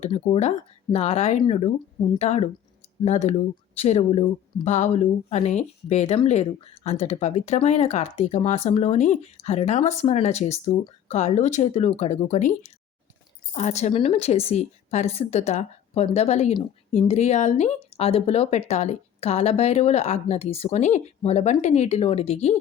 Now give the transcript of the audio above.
కూడా నారాయణుడు ఉంటాడు. నదులు, చెరువులు, బావులు అనే భేదం లేదు. అంతటి పవిత్రమైన కార్తీక మాసంలోని హరినామస్మరణ చేస్తూ కాళ్ళు చేతులు కడుగుకొని ఆచమనము చేసి పరిశుద్ధత పొందవలయును. ఇంద్రియాల్ని అదుపులో పెట్టాలి. కాలభైరవుల ఆజ్ఞ తీసుకొని మొలబంటి నీటిలోని దిగి.